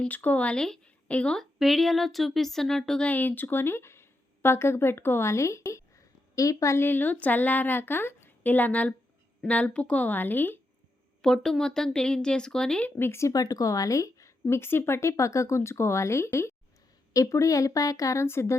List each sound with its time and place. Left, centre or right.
0.1 s a woman's voice: left
1.4 s speech: centre
3.0 s speech: left
6.7 s a woman's voice: left
11.2 s speech: centre
13.0 s speech: left
13.3 s speech: left
14.4 s speech: left